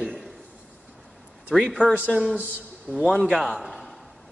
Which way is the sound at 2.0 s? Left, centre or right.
Right.